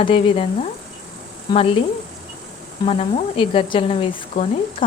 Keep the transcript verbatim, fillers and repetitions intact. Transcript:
అదేవిధంగా మళ్ళీ మనము ఈ గజ్జలను వేసుకొని.